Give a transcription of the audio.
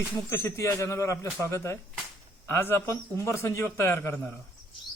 विषमुक्त शेती या चॅनलवर आपले स्वागत आहे. आज आपण उंबर संजीवक तयार करणार आहोत.